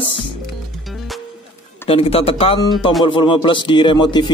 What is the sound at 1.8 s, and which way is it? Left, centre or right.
Speech, centre.